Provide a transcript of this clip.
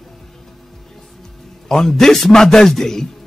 On this Mother's Day.